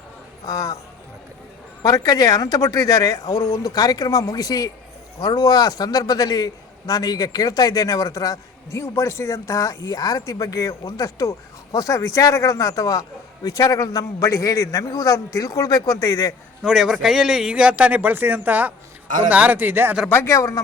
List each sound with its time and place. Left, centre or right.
0.4 s speech: left
1.8 s speech: left
16.6 s a man's voice: centre; by 20.0 s right
20.2 s speech: left